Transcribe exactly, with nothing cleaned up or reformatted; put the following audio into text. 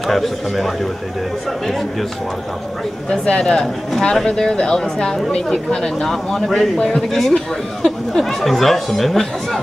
Caps to come in and do what they did. It gives us a lot of confidence. Does that uh, hat over there, the Elvis hat, make you kind of not want to be player of the game? This thing's awesome, isn't it?